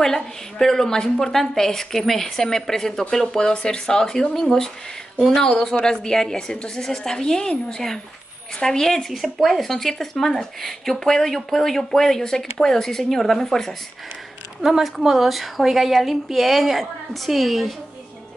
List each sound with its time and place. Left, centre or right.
0.0 s a woman's voice: centre
9.1 s a woman's voice: centre
14.6 s a woman's voice: centre